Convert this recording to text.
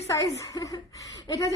Size এটা।